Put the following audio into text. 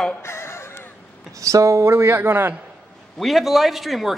So what do we got going on? We have the live stream working.